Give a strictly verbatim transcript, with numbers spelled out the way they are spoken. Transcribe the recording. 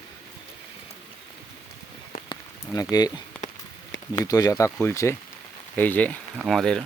অনেকে জুতো জাতা খুলছে। এই যে আমাদের।